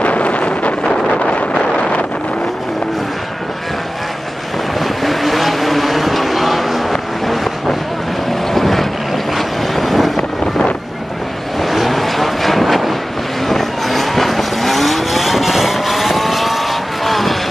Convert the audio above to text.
(no speech)